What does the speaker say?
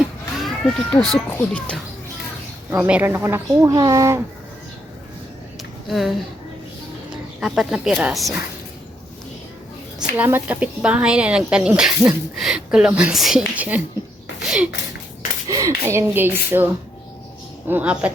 Natutusok ako dito. Oh, meron ako nakuha. Apat na piraso. Salamat, kapitbahay, na nagtanim ka ng kalamansi dyan. Ayan guys, so. Oh, apat.